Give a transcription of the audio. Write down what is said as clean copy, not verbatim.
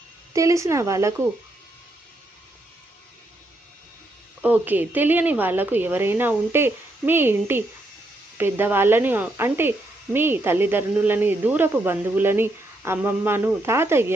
తెలిసిన వాళ్ళకు ఓకే, తెలియని వాళ్ళకు ఎవరైనా ఉంటే మీ ఇంటి పెద్దవాళ్ళని అంటే మీ తల్లిదండ్రులని, దూరపు బంధువులని, అమ్మమ్మను, తాతయ్య.